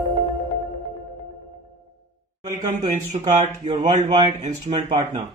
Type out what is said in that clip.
Welcome to Instrukart, your worldwide instrument partner.